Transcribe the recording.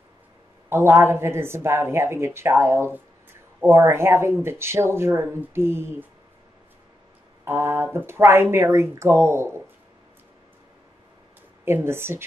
A lot of it is about having a child or having the children be the primary goal in the situation.